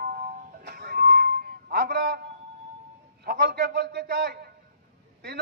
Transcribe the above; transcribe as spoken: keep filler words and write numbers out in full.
আমরা সকলকে বলতে চাই।